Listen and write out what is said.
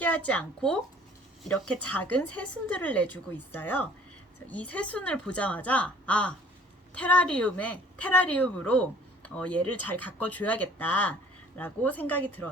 하지 않고 이렇게 작은 새순들을 내주고 있어요. 이 새순을 보자마자 아, 테라리움으로 얘를 잘 가꿔줘야겠다 라고 생각이 들어서.